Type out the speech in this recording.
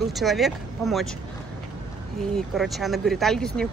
Человек помочь. И, короче, она говорит, Альгис не